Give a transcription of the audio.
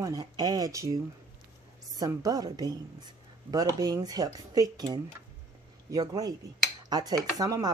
I want to add you some butter beans. Butter beans help thicken your gravy. I take some of my